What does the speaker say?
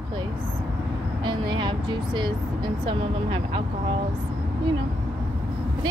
Place. And they have juices, and some of them have alcohols, you know.